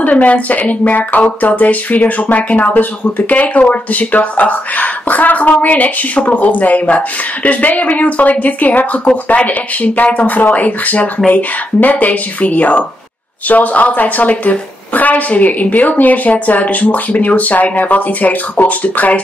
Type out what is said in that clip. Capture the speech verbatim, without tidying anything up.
Mensen. En ik merk ook dat deze video's op mijn kanaal best wel goed bekeken worden. Dus ik dacht, ach, we gaan gewoon weer een Action shoplog opnemen. Dus ben je benieuwd wat ik dit keer heb gekocht bij de Action? Kijk dan vooral even gezellig mee met deze video. Zoals altijd zal ik de prijzen weer in beeld neerzetten. Dus mocht je benieuwd zijn wat iets heeft gekost, de prijs.